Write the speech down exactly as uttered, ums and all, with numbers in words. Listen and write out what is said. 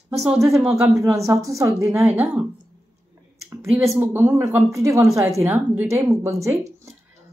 म सोच्दै थिएँ म कम्प्लिट गर्न सक्छु सक्दिनँ होइन। प्रिभियस मुकबाङ पनि मैले कम्प्लिटै गर्नु सकेको थिइनँ, दुइटै मुकबाङ चाहिँ।